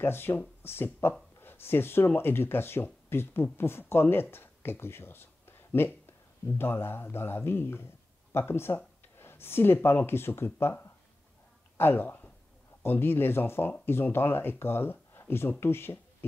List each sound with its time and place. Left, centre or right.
0.0 s speech: left